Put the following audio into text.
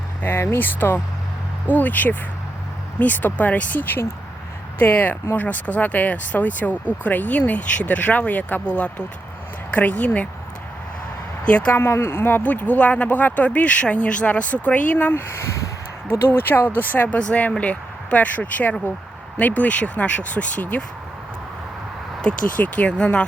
Місто Уличів, місто Пересічень, де, можна сказати, столиця України чи держави, яка була тут, країни, яка, мабуть, була набагато більша, ніж зараз Україна, бо долучала до себе землі, в першу чергу, найближчих наших сусідів, таких, які до нас.